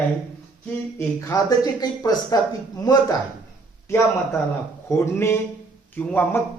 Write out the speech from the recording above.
आहे की एखादं जे काही प्रस्थापित मत आहे त्या मताला खोडणे किंवा मग.